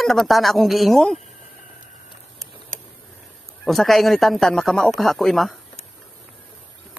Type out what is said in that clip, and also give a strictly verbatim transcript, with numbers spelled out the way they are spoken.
Naman tana akong giingon. Unsa kay ingon ni Tantan, makamao ka ako ima.